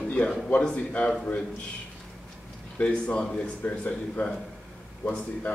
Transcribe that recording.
Yeah, what is the average, based on the experience that you've had, what's the